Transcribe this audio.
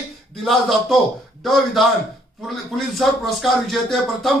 दिला जातो. ड विधान, पुलित्झर पुरस्कार विजेते प्रथम.